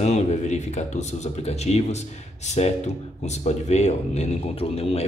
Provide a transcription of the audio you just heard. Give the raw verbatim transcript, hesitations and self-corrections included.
Ele vai verificar todos os seus aplicativos, certo? Como você pode ver, ó, não encontrou nenhum app.